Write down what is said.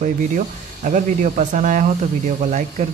कोई वीडियो। अगर वीडियो पसंद आया हो तो वीडियो को लाइक कर।